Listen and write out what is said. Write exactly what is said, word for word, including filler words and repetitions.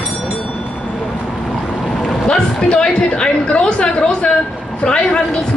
Was bedeutet ein großer, großer Freihandels